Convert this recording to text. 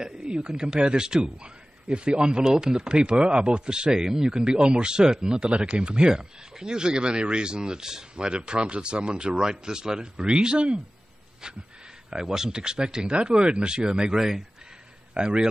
You can compare this, too. If the envelope and the paper are both the same, you can be almost certain that the letter came from here. Can you think of any reason that might have prompted someone to write this letter? Reason? I wasn't expecting that word, Monsieur Maigret. I realize.